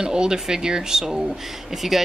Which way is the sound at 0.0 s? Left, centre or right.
Centre.